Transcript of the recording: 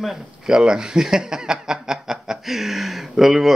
Καλά. Λοιπόν.